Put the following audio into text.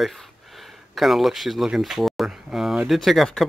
Wife what kind of look she's looking for. I did take off a couple.